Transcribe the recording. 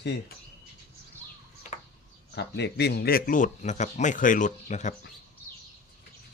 ที่ ครับเลขวิ่งเลขลูดนะครับ ไม่เคยหลุดนะครับ